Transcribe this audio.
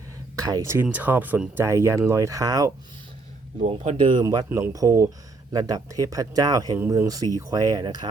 ใครชื่นชอบสนใจยันรอยเท้า หลวงพ่อเดิมวัดหนองโพระดับเทพเจ้าแห่งเมืองสี่แควนะครับ